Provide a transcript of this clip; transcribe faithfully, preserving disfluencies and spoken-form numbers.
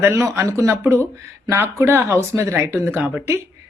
వదలను అనుకున్నప్పుడు నాకు కూడా హౌస్ మీద రైట్ ఉంది కాబట్టి.